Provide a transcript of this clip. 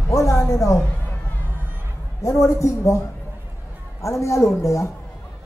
Hold on, you know. You know the thing, go. And me alone there.